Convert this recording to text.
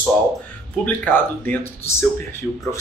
Pessoal publicado dentro do seu perfil profissional.